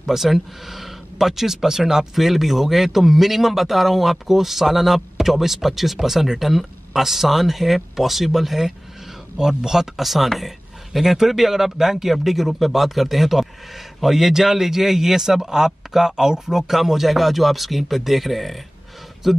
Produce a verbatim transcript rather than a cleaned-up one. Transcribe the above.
Percent, पच्चीस percent आप fail भी हो गए तो मिनिमम बता रहा हूं आपको सालाना चौबीस पच्चीस परसेंट रिटर्न आसान है, पॉसिबल है और बहुत आसान है। लेकिन फिर भी अगर आप बैंक की एफ डी के रूप में बात करते हैं तो आप, और ये जान लीजिए ये सब आपका आउटफ्लो कम हो जाएगा जो आप स्क्रीन पर देख रहे हैं। तो।